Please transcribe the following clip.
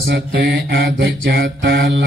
Sati adhicattā.